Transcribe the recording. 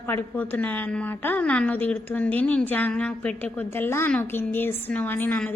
పడిపోతున్నాయి అన్నమాట. నన్ను తిడుతుంది, నేను జాంగ్ పెట్టే కొద్దల్లా నువ్వు కింద వేస్తున్నావు అని నన్ను.